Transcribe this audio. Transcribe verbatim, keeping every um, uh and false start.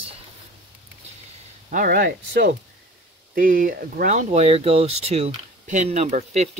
All right, so the ground wire goes to pin number fifty.